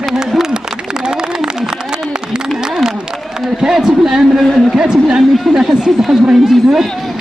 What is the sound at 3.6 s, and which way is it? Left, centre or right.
A man's voice, centre.